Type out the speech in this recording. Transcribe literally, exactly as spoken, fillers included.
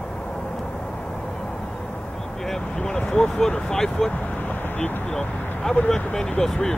If you have, if you want a four foot or five foot, you, you know, I would recommend you go three or